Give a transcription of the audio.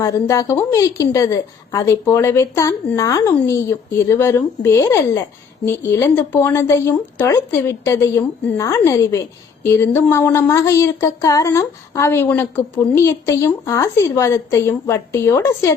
மருந்தாகவும் இருக்கின்றது. அதை போலவே தான் நானும் நீயும் இருவரும் வேறல்ல. நீ இழந்து போனதையும் தொலைத்து விட்டதையும் நான் அறிவேன். இருந்தும் மௌனமாக இருக்க காரணம் அவை உனக்கு புண்ணியத்தையும் ஆசீர்வாதத்தையும் வட்டியோடு சேர்த்து.